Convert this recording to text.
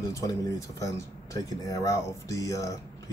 120mm fans taking air out of the